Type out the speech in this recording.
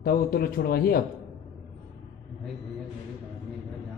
त वो तोला छोड़वाही अब? भाई भैया, गरीब आदमी का।